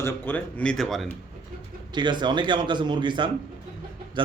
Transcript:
যোগাযোগ করে নিতে পারেন। ঠিক আছে, অনেকে আমার কাছে মুরগি চান।